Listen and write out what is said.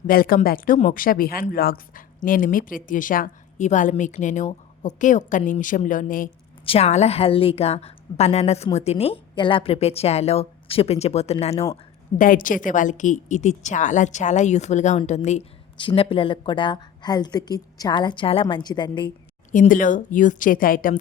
Welcome back to Moksha Vihaan vlogs. నేను మీ ప్రత్యూష. ఇవాళ మీకు నేను ఒకే ఒక్క నిమిషంలోనే చాలా హెల్దీగా బనానా స్మూతీని ఎలా ప్రిపేర్ చేయాలో చూపించబోతున్నాను. డైట్ చేసే వాళ్ళకి ఇది చాలా చాలా యూస్ఫుల్గా ఉంటుంది. చిన్నపిల్లలకు కూడా హెల్త్కి చాలా చాలా మంచిదండి. ఇందులో యూస్ చేసే ఐటమ్స్.